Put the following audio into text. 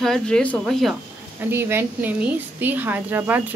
Third race over here, and the event name is the Hyderabad.